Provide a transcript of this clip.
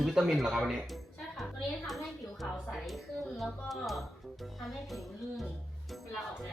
วิตามินเหรอครับวันนี้ ใช่ค่ะ ตัวนี้ทำให้ผิวขาวใสขึ้น แล้วก็ ทำให้ผิวลื่น เวลาออกแดด